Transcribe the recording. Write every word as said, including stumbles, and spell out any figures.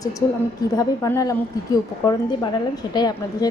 ঝোল আমি কীভাবে বানালাম ও কী কী উপকরণ দিয়ে বানালাম সেটাই আপনাদের সাথে।